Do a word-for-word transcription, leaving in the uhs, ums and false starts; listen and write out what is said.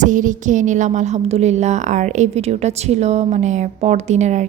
সেহরি খেয়ে নিলাম আলহামদুলিল্লাহ। আর এই ভিডিওটা ছিল মানে পরদিনের আর।